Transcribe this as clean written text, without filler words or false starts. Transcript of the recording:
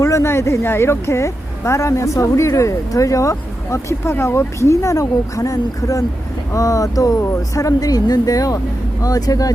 물러나야 되냐 이렇게 말하면서 우리를 도리어 핍박하고 비난하고 가는 그런 또 사람들이 있는데요. 제가.